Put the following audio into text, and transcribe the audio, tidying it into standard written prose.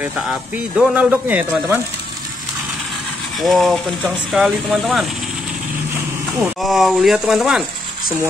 Kereta api Donald Duck-nya ya teman-teman. Wow, kencang sekali teman-teman. Wow, lihat teman-teman. Semua.